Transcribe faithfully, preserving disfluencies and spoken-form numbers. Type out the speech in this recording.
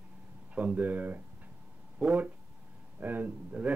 Van de poort en de